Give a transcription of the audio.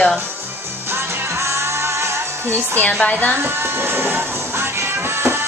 Can you stand by them?